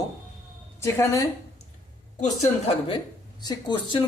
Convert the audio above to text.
যেখানে কোশ্চেন থাকবে, সেই কোশ্চেন।